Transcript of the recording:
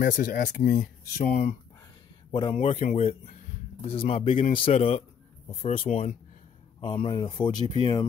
Message asking me, show him what I'm working with. This is my beginning setup, my first one. I'm running a 4 GPM.